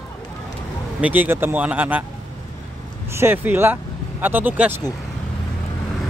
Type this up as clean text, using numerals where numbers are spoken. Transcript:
Miki ketemu anak-anak Sevilla atau tugasku.